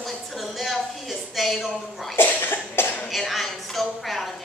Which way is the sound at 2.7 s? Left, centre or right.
Left.